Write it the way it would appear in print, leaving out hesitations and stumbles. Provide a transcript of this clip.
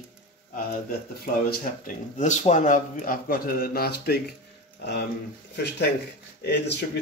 that the flow is happening. This one I've got a nice big fish tank air distributor.